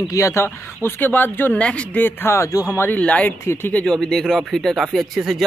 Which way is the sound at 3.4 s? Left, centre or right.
Left.